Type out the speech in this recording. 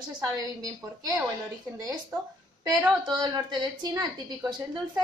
No se sabe bien bien por qué o el origen de esto, pero todo el norte de China el típico es el dulce.